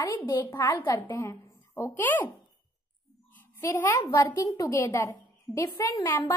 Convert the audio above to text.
देखभाल करते हैं। ओके, फिर है working together. Different member।